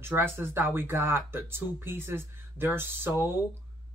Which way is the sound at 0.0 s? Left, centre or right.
Right.